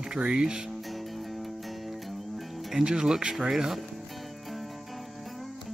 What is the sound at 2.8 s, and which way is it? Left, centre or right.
Speech, centre.